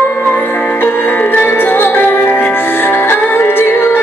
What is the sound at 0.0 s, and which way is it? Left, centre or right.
Music, left.